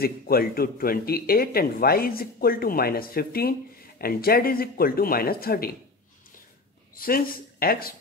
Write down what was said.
Equal to 28 and y is equal to minus 15 and z is equal to minus 13. Since x